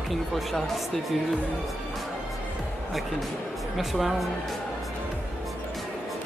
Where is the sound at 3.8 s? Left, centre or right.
Centre.